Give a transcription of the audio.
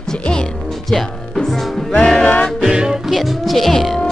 You in, just Glad I did. Get you in.